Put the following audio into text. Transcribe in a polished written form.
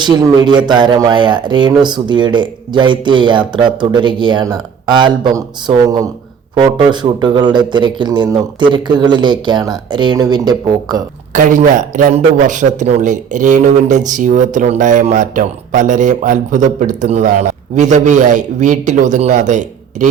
Social media താരമായ രേണു സുധിയുടെ ജൈത്രയാത്ര തുടരുകയാണ്. ആൽബം സോങ്ങും ഫോട്ടോഷൂട്ടുകളുടെ തിരക്കിൽ നിന്നും തിരക്കുകളിലേക്കാണ് രേണുവിന്റെ പോക്ക്. കഴിഞ്ഞ 2 വർഷത്തിനുള്ളിൽ രേണുവിന്റെ ജീവിതത്തിലുണ്ടായ മാറ്റം പലരെയും അത്ഭുതപ്പെടുത്തുന്നതാണ്. വിധവയായി വീട്ടിലൊതുങ്ങാതെ.